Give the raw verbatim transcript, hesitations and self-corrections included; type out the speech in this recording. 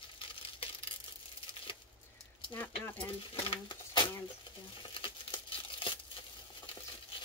Not, not pen, uh, hands, yeah.